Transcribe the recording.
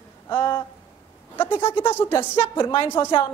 Ketika kita sudah siap bermain sosial.